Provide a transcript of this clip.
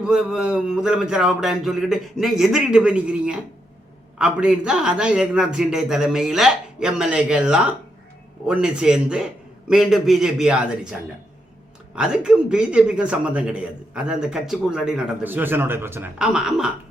முதலமைச்சர் ஆகப்படாதுன்னு சொல்லிக்கிட்டு இன்னும் எதிரிட்டு போய் நிற்கிறீங்க அப்படின்னு தான். அதான் ஏக்நாத் ஷிண்டே தலைமையில் எம்எல்ஏக்கள் எல்லாம் ஒன்று சேர்ந்து மீண்டும் பிஜேபியை ஆதரித்தாங்க. அதுக்கும் பிஜேபிக்கும் சம்மந்தம் கிடையாது. அது அந்த கட்சிக்குள்ளாடி நடந்தது. சிவசேனாவுடைய பிரச்சனை. ஆமாம் ஆமாம்.